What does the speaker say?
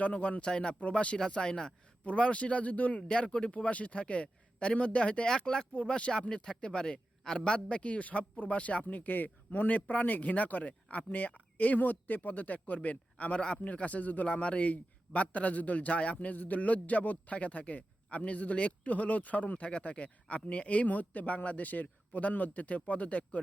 জনগণ চায় না, প্রবাসীরা চায় না। প্রবাসীরা যদি 1.5 কোটি প্রবাসী থাকে, তার মধ্যে হয়তো 1 লাখ প্রবাসী আপনি থাকতে পারে, আর বাদ বাকি সব প্রবাসী আপনাকে মনে প্রাণে ঘৃণা করে। আপনি এই মুহূর্তে পদত্যাগ করবেন। আমার আপনার কাছে যদি আমার এই বার্তাটা যদি যায়, আপনি যদি লজ্জাবোধ থাকে, আপনি যদি একটু হলেও শরম থাকে, আপনি এই মুহূর্তে বাংলাদেশের প্রধানমন্ত্রী থেকে পদত্যাগ করে।